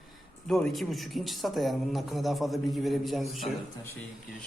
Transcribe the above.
Doğru, 2.5 inç SATA, yani bunun hakkında daha fazla bilgi verebileceğimiz bir şey yok. Standarttan şey giriş.